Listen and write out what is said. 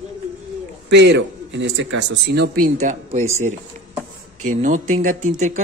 Pero en este caso, si no pinta, puede ser que no tenga tinta el